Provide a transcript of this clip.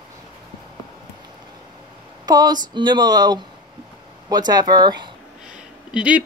Pose numero whatever.